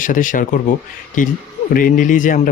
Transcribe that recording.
সাথে শেয়ার করব কি রেইন লিলি যে আমরা।